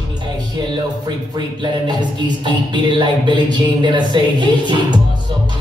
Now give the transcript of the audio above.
Ay, she a little freak, freak, let a nigga ski, ski, beat it like Billie Jean, then I say he, he.